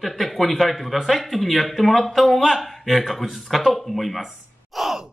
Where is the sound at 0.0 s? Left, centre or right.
Centre.